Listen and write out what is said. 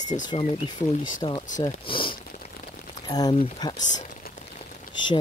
Distance from it before you start to perhaps share.